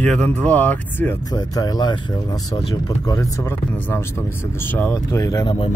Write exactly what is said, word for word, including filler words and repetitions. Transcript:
jedan dva akcija, to je taj life, evo nas ovdje u Podgoricu, brate, ne znam što mi se dešava, tu je Irena, moj.